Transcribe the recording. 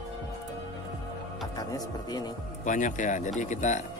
Akarnya seperti ini. Banyak ya. Jadi kita